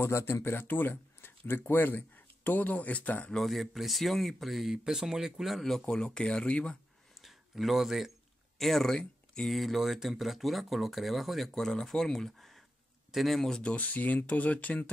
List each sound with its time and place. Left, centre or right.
0.0 s speech: left
3.4 s speech: centre; by 6.8 s left
7.2 s a sound: centre
8.5 s speech: centre
9.6 s speech: centre
13.6 s speech: left